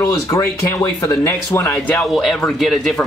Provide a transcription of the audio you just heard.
Is great. Can't wait for the next one. I doubt we'll ever get a different